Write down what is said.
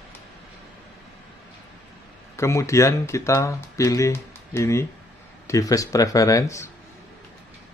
Kemudian kita pilih ini device preference.